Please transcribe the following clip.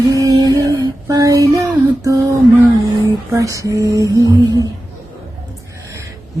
পাই না তোমায় পাশে।